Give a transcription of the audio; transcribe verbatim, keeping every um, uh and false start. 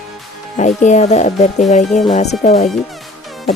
ಆಯ್ಕೆಯಾದ ಅಭ್ಯರ್ಥಿಗಳಿಗೆ ಮಾಸಿಕವಾಗಿ.